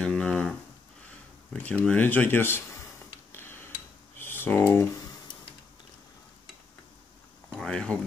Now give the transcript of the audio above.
can manage, I guess. So I hope.